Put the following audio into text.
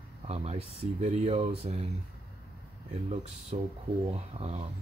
I see videos and it looks so cool.